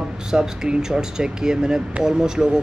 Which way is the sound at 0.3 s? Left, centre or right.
Centre.